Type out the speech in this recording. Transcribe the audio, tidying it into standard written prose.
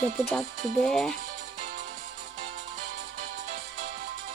Yapacak gibi.